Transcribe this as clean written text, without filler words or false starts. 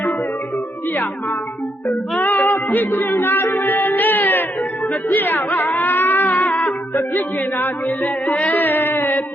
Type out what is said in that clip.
ဖြစ်ရမှာ။ အော် ဖြစ်ချင်တာတွေလည်း မဖြစ်ရပါ၊ မဖြစ်ချင်တာတွေလည်း ဖ